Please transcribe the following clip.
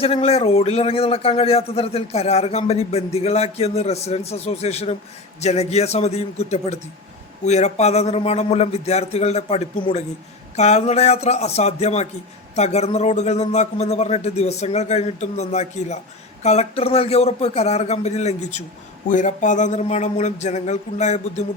ജനങ്ങളെ റോഡിലിറങ്ങി നടക്കാൻ കഴിയാത്ത തരത്തിൽ കരാർ കമ്പനി ബന്ദികളാക്കിയെന്ന് റെസിഡൻസ് അസോസിയേഷനും ജനകീയ സമിതിയും കുറ്റപ്പെടുത്തി. ഉയരപ്പാത നിർമ്മാണം മൂലം വിദ്യാർത്ഥികളുടെ പഠിപ്പ് മുടങ്ങി. കാൽനടയാത്ര അസാധ്യമാക്കി. തകർന്ന റോഡുകൾ നന്നാക്കുമെന്ന് പറഞ്ഞിട്ട് ദിവസങ്ങൾ കഴിഞ്ഞിട്ടും നന്നാക്കിയില്ല. കളക്ടർ നൽകിയ ഉറപ്പ് കരാർ കമ്പനി ലംഘിച്ചു. ഉയരപ്പാത നിർമ്മാണം മൂലം ജനങ്ങൾക്കുണ്ടായ ബുദ്ധിമുട്ട്.